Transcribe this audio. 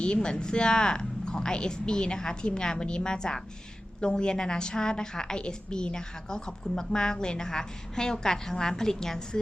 เหมือนเสื้อของ ISB นะคะ ทีมงานวันนี้มาจาก โรงเรียนนานาชาตินะคะ ISB นะคะ ก็ขอบคุณมากๆเลยนะคะ ให้โอกาสทางร้านผลิตงานเสื้อ